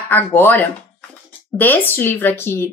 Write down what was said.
Agora deste livro aqui.